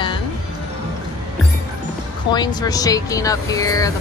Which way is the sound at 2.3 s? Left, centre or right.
Centre.